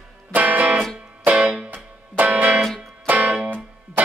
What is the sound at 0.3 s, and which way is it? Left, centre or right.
Music, right.